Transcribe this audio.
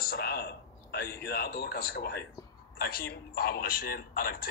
Sarcaad ay idaacadda warkaasi ka baxay, laakiin waxaa maqasheen aragtay.